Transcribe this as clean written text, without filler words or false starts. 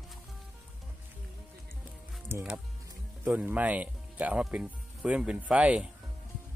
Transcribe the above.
นี่ครับ ต้นไม้ก็เอามาเป็นฟืนเป็นไฟ